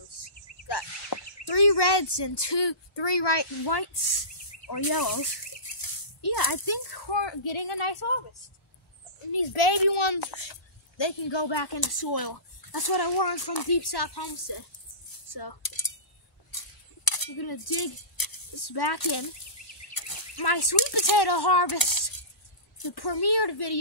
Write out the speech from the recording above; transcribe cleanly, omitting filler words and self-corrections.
Got 3 reds and 2, 3 right whites or yellows. Yeah, I think we're getting a nice harvest. And these baby ones, they can go back in the soil. That's what I learned from Deep South Homestead. So, we're gonna dig this back in. My sweet potato harvest, the premiered video.